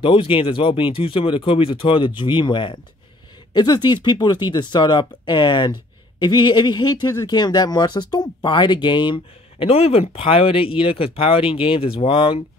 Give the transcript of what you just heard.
Those games as well being too similar to Kirby's Return to Dreamland. It's just these people just need to shut up, and if you hate Tears of the Kingdom that much, just don't buy the game. And don't even pirate it either, because pirating games is wrong.